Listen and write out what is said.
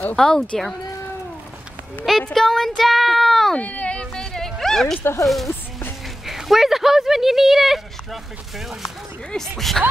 Oh dear. It's going down! Where's the hose? Where's the hose when you need it? Catastrophic failure. Seriously.